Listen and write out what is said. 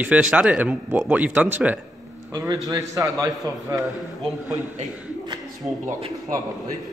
You first had it and what you've done to it. Well, originally it started life of 1.8 small block club, I believe.